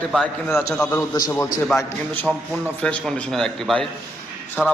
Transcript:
Bike কিনতে যাচ্ছেন তাদের উদ্দেশ্যে বলছি, বাইকটি কিন্তু সম্পূর্ণ ফ্রেশ কন্ডিশনের একটি বাইক। সারা।